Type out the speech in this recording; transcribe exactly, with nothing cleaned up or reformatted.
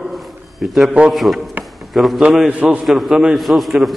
И те почват. Кръвта на Исус, кръвта на Исус, кръвта.